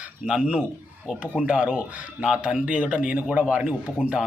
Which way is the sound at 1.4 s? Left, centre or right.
Centre.